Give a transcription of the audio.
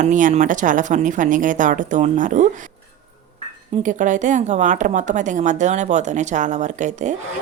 Funny అనమాట, చాలా ఫన్నీగా అయితే ఆడుతూ ఉన్నారు. ఇంకెక్కడైతే ఇంకా వాటర్ మొత్తం అయితే ఇంకా మధ్యలోనే పోతున్నాయి చాలా వరకు అయితే.